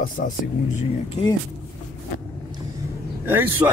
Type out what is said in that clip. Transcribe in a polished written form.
Passar a segundinha aqui. É isso aí.